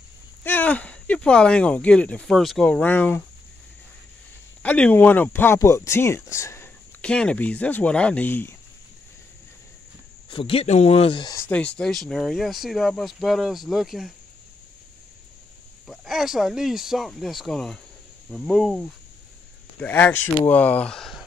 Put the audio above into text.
Yeah, you probably ain't gonna get it the first go round. I need one of them pop-up tents. Canopies, that's what I need. Forget the ones that stay stationary. Yeah, see how much better it's looking? But actually, I need something that's gonna remove the actual